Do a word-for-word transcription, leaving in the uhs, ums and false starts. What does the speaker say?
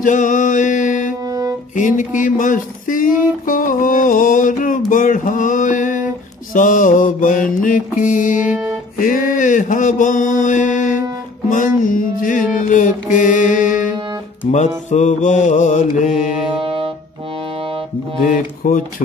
जाए, इनकी मस्ती को और बढ़ाए। सावन की ए हवाएं मंजिल के मत वाले देखो।